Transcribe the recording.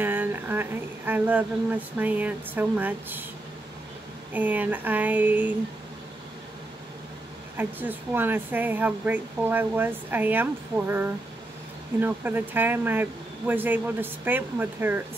And I love and miss my aunt so much. And I just want to say how grateful I am for her, you know, for the time I was able to spend with her.